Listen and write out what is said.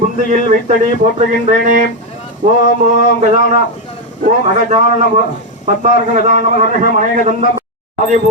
புந்தியில் வைத்தடி போற்றுகின்றேனே. ஓம் ஓம் கஜான ஓம் அகஜானன பத்மார்க்க கஜானம கர்ணம் அநேக தந்தம். ஆதி.